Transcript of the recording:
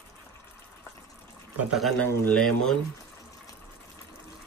Patakan ng lemon.